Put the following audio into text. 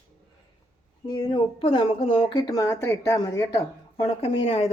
ഇനി ഇതിന് ഉപ്പ് നമുക്ക് നോക്കിയിട്ട് മാത്രം ഇട്ടാൽ മതി കേട്ടോ, ഉണക്കമീനായത്.